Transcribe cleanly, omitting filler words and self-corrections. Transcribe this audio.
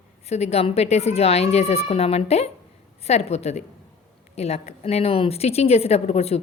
So ఇది gum పెట్టేసి join చేసేసుకున్నామంటే సరిపోతుంది. ఇలా నేను స్టిచ్చింగ్ చేసేటప్పుడు కూడా.